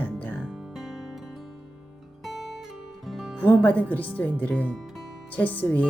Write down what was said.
한다. 구원받은 그리스도인들은 체스 위에